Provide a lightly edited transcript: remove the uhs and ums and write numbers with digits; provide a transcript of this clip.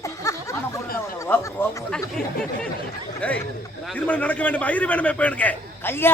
மனம். டேய், திருமணம் நடக்க வேண்டும், ஐயர் வேணுமே இப்ப எனக்கு. கல்யாணம்.